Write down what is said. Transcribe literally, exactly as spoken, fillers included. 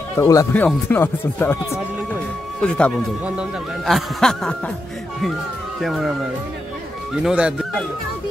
तर उसलाई पनि आउँदैन होला सुन्तला। कसरी थाहा पाउँछौ? क्यामेरामा you know that.